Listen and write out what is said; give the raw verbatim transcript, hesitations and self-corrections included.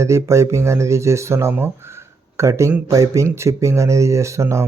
అది పైపింగ్ అనేది చేస్తున్నాము. Cutting, piping, chipping అనేది చేస్తున్నాము.